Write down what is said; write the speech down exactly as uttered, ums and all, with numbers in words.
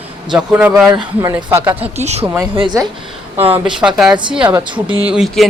যখন আবার মানে ফাঁকা থাকি, সময় হয়ে যায়, বেশ ফাঁকা আছি, আবার ছুটি উইকেন্ড।